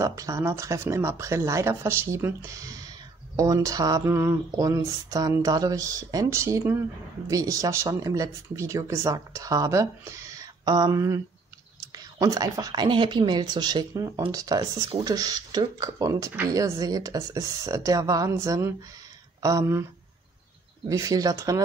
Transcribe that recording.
Planertreffen im April leider verschieben und haben uns dann dadurch entschieden, wie ich ja schon im letzten Video gesagt habe, uns einfach eine Happy Mail zu schicken. Und da ist das gute Stück und wie ihr seht, es ist der Wahnsinn, wie viel da drin